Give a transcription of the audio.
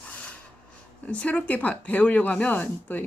새롭게 배우려고 하면 또.